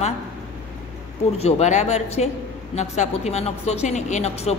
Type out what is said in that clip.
પૂરજો, બરાબર છે? નકશા પોથીમાં નકશો છે ને, એ નકશો.